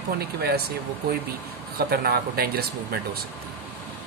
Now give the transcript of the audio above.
होने की वजह से वो कोई भी ख़तरनाक और डेंजरस मूवमेंट हो सकती है।